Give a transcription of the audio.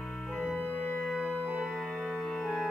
(no speech)